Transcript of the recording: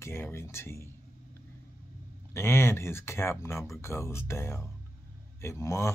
Guaranteed. And his cap number goes down. A month.